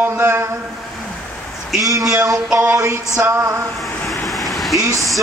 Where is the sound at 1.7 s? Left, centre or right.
Right.